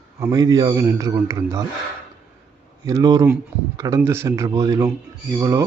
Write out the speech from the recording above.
அமைதியாக நின்று கொண்டிருந்தாள். எல்லோரும் கடந்து சென்ற போதிலும் இவளோ.